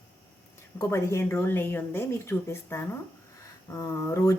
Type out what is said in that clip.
ఇంకో 15 రోజులు నెయ్యి ఉంది, మీకు చూపిస్తాను. రోజు.